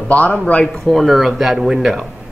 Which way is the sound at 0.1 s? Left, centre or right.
Left.